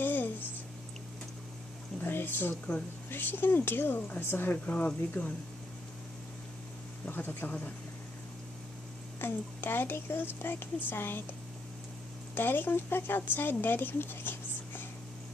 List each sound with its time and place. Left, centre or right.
0.0 s a sound: left
2.0 s a sound: left
3.1 s a woman's voice: left
4.6 s speech: left
7.1 s a woman's voice: left
9.2 s a woman's voice: left
12.4 s speech: left